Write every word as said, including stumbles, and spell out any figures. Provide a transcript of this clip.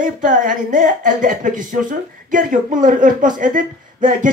Da yani ne elde etmek istiyorsun? Gerek yok, bunları örtbas edip ve